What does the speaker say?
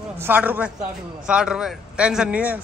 60 रुपए, 60 रुपए, टेंशन नहीं है।